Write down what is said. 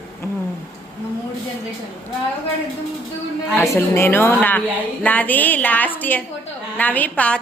మూడు జనరేషన్లు. రాఘవగాడు ఎంత ముద్దుగా ఉన్నాడు. అసలు నేను నాది లాస్ట్ ఇయర్ నావి పాత.